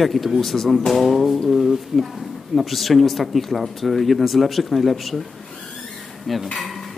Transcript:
Jaki to był sezon, bo na przestrzeni ostatnich lat jeden z lepszych, najlepszy? Nie wiem.